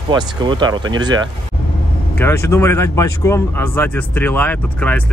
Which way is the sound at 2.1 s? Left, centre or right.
Centre.